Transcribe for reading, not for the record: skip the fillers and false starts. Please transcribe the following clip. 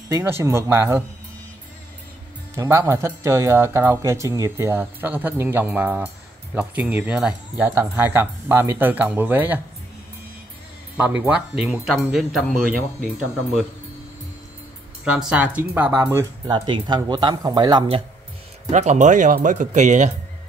Tiếng nó sẽ mượt mà hơn. Những bác mà thích chơi karaoke chuyên nghiệp thì rất là thích những dòng mà lọc chuyên nghiệp như thế này. Giải tầng 2 cần, 34 cần mỗi vế nha. 30W, điện 100 đến 110 nha bác, điện 100 110. Ramsa 9330 là tiền thân của 8075 nha. Rất là mới nha, mới cực kỳ rồi nha.